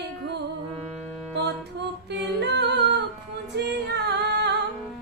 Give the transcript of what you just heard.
পথ পেল খুঁজিয়া।